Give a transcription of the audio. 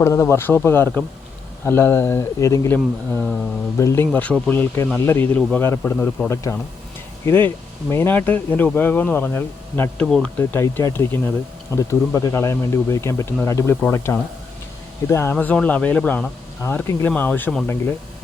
വർക്ക്ഷോപ്പുകാർക്കും അല്ലാതെ ഏതെങ്കിലും വെൽഡിങ് വർക്ക്ഷോപ്പുകൾക്ക് നല്ല രീതിയിൽ ഉപകാരപ്പെടുന്ന ഒരു പ്രോഡക്റ്റാണ് ഇത്. മെയിനായിട്ട് ഇതിന്റെ ഉപയോഗമെന്ന് പറഞ്ഞാൽ നട്ട് ബോൾട്ട് ടൈറ്റായിട്ടിരിക്കുന്നത് അത് തുരുമ്പൊക്കെ കളയാൻ വേണ്ടി ഉപയോഗിക്കാൻ പറ്റുന്ന ഒരു അടിപൊളി പ്രോഡക്റ്റാണ്. ഇത് ആമസോണിൽ അവൈലബിൾ ആണ്. ആർക്കെങ്കിലും ആവശ്യമുണ്ടെങ്കിൽ.